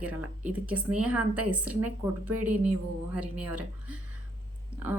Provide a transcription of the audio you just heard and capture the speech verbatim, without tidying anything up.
ಇದಕ್ಕೆ ಸ್ನೇಹ ಅಂತ ಹೆಸ್ರನ್ನೇ ಕೊಡಬೇಡಿ ನೀವು ಹರಿಣಿಯವರೇ.